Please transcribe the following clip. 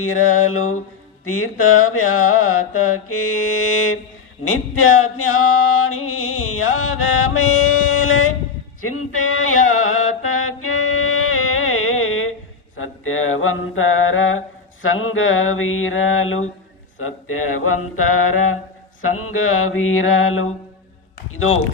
ಇರಲು ತೀರ್ಥವ್ಯಾತಕೆ, ನಿತ್ಯ ಜ್ಞಾನಿಯಾದ ಮೇಲೆ ಚಿಂತೆಯಾತಕೆ, ಸತ್ಯವಂತರ ಸಂಗವಿರಲು, ಸತ್ಯವಂತರ ಸಂಗವಿರಲು. ಇದು.